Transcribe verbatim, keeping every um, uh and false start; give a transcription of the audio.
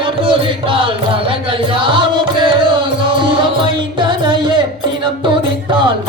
துதித்தால் வளங்கள் யாவும் பெருகும். சிவமைந்தனையே தினம் துதித்தால்.